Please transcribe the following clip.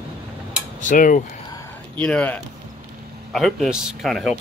So, you know, I hope this kind of helps.